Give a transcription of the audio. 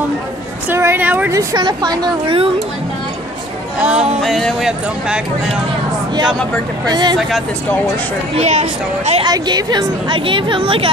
So right now we're just trying to find our room. And then we have to unpack. And got my birthday presents. I got this Star Wars shirt. Yeah. Star Wars I gave him like.